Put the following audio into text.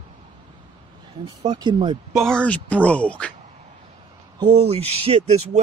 And fucking my bars broke. Holy shit, this